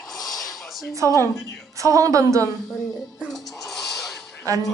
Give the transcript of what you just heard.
서황 던전. 뭔데? 안.